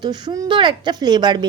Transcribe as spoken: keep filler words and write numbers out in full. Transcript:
সুন্দর একটা ফ্লেভার।